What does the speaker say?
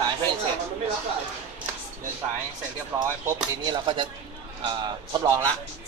สายให้เสร็จ เดินสายเสร็จเรียบร้อยปุ๊บทีนี้เราก็จะ ทดลองละ